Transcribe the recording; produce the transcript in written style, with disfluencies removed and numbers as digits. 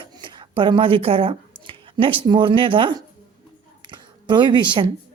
ಪರಮಾಧಿಕಾರ. Next ಮೂರನೇದ prohibition.